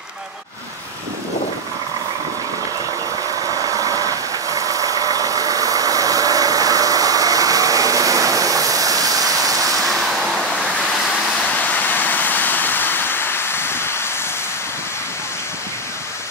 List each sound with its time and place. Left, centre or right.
3.5 s vehicle: right
9.8 s vehicle: centre
11.4 s a sound: left